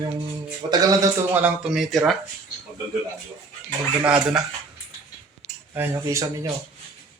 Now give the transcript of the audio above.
Yung matagal na daw ito walang tumitira. Mabandonado. Mabandonado na. Ayan yung kisame niyo.